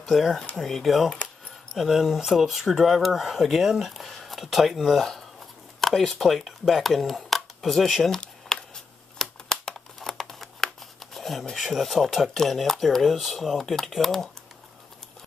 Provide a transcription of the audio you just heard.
There you go. And then Phillips screwdriver again to tighten the base plate back in position. And make sure that's all tucked in. Yep, there it is. All good to go.